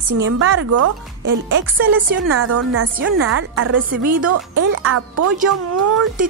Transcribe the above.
Sin embargo, el ex seleccionado nacional ha recibido el apoyo multitudinario.